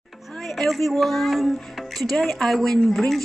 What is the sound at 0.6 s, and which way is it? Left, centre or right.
Speech, centre.